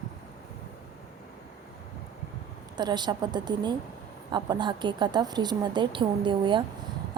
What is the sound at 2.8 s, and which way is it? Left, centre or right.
A woman's voice, centre.